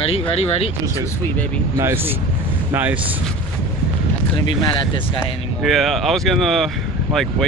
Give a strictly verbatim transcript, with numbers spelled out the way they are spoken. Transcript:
Ready, ready, ready? Too sweet, baby. Too Nice. Sweet. Nice. I couldn't be mad at this guy anymore. Yeah, I was gonna like wait.